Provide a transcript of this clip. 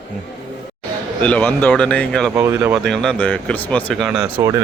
இதில் வந்த உடனே இங்கே பகுதியில் பார்த்தீங்கன்னா அந்த கிறிஸ்மஸுக்கான சோடி.